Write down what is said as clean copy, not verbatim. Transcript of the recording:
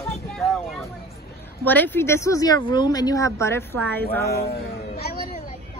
That one. What if this was your room and you have butterflies all over? I wouldn't like that.